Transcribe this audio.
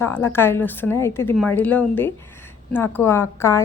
చాలా కాయలు వస్తున్నాయి. అయితే ఇది మడిలో ఉంది. నాకు ఆ కాయ.